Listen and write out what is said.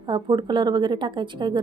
Food colour वगैरे टाकायची काही गरज.